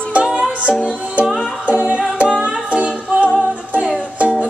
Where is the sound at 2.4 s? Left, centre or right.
Right.